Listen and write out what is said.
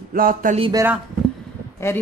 Lotta libera. È